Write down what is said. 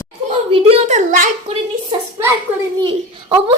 কোনো ভিডিওতে লাইক করেনি, সাবস্ক্রাইব করেনি। অবশ্যই।